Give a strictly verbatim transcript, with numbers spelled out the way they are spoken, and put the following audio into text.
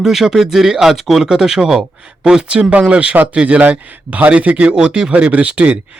নিম্নচাপের জেরে আজ কলকাতা সহ পশ্চিমবাংলার সাতটি জেলায় ভারী থেকে অতি ভারী বৃষ্টির।